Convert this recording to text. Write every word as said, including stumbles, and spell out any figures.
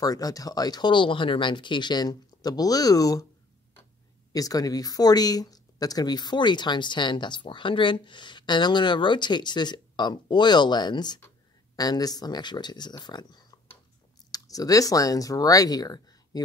For a, a total one hundred magnification. The blue is going to be forty. That's gonna be forty times ten, that's four hundred. And I'm gonna rotate to this, um, oil lens. And this, let me actually rotate this to the front. So this lens right here, you